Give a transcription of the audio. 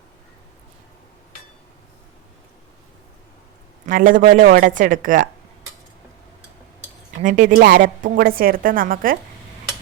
നല്ലതുപോലെ ഉടച്ചെടുക്കുക. എന്നിട്ട് ഇതിൽ അരപ്പും കൂടെ ചേർത്ത് നമുക്ക്